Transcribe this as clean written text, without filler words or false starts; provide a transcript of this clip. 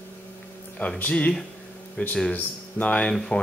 of G, which is 9.